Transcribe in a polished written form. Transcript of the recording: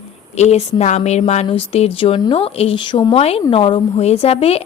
S নামের মানুষদের জন্য এই সময় নরম হয়ে যাবে।